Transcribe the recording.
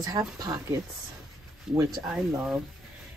Have pockets, which I love.